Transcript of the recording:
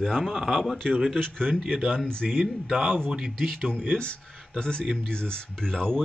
Wärmer, aber theoretisch könnt ihr dann sehen, da wo die Dichtung ist, das ist eben dieses Blaue.